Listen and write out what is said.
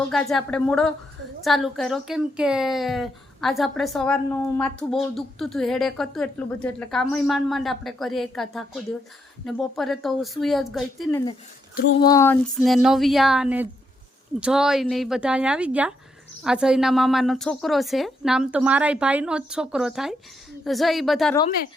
આજે આપણે મોડો ચાલુ કર્યો, કેમ કે આજ આપણે સવારનું માથું બહુ દુખતું હતું, હેડેક હતું એટલું બધું, એટલે કામય માંડ માંડ આપણે કરીએ એકાદ આખો દિવસ. ને બપોરે તો હું સૂઈ જ ગઈ હતી ને ધ્રુવંશ ને નવ્યા ને જય ને એ બધા અહીંયા આવી ગયા. આ જયના મામાનો છોકરો છે, ને આમ તો મારા ભાઈનો જ છોકરો થાય. તો જય બધા રમે.